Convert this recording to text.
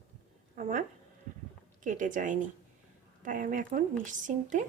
আমার কেটে যায়নি, তাই আমি এখন নিশ্চিন্তে।